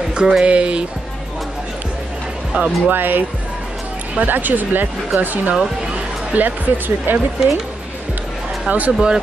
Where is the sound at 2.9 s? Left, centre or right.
Right.